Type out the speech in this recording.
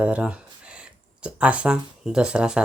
तर असा दसरा.